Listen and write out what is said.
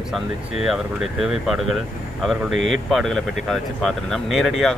சந்தித்து அவர்களுடைய தேவைப்பாடுகள், அவர்களுடைய ஏற்பாடுகளை பற்றி கதைச்சு பார்த்துருந்தோம். நேரடியாக.